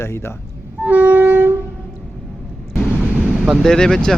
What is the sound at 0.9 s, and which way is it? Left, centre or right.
Train, right.